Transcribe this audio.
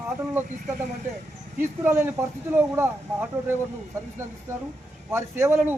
ఆటోలలో తీసుకొద్దామంటే తీసుకురాలేని పరిస్థితిలో కూడా మా ఆటో డ్రైవర్లు సర్వీసులు అందిస్తున్నారు. వారి సేవలను.